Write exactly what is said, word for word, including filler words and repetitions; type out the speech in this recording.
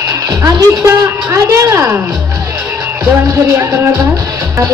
Anissa Adela. Dewan juri yang terhormat.